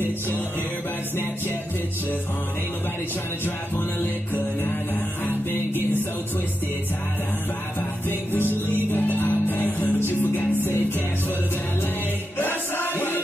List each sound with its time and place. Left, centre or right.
3.4 s music: left
8.1 s music: left
12.4 s music: left